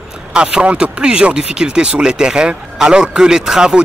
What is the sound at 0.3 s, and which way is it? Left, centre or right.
Speech, centre.